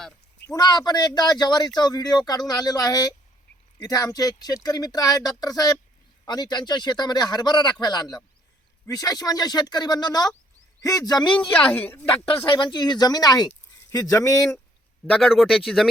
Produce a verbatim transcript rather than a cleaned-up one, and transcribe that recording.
पुन्हा आपण एकदा ज्वारीचा व्हिडिओ काढून आलेलो आहे. इथे आमचे एक शेतकरी मित्र आहेत डॉक्टर साहेब आणि त्यांच्या शेतामध्ये हरभरा दाखवायला आणलं. विशेष म्हणजे शेतकरी बंधूंनो, ही जमीन जी आहे डॉक्टर साहेबांची, ही जमीन आहे, ही जमीन दगडगोट्याची जमीन.